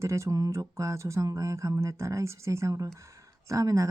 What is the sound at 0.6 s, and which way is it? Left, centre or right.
Speech, right.